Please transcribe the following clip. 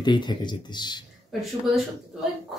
থেকে যেতিস। বাট সুপদা, সত্যি তোমায়।